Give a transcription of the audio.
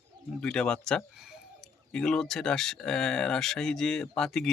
দুইটা বাচ্চা। এগুলো হচ্ছে রাজশাহী যে পাতি।